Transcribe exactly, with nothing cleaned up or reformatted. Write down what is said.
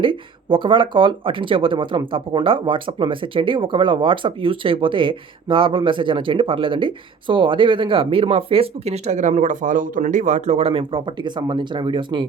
ఒకవేళ call attend చేయకపోతే మాత్రం తప్పకుండా వాట్సాప్లో మెసేజ్ చేయండి. ఒకవేళ వాట్సాప్ యూజ్ చేయకపోతే నార్మల్ మెసేజ్ అయినా చేయండి, పర్లేదండి. సో అదేవిధంగా మీరు మా ఫేస్బుక్, ఇన్స్టాగ్రామ్ను కూడా ఫాలో అవుతుండండి. వాటిలో కూడా మేము ప్రాపర్టీకి సంబంధించిన వీడియోస్ని.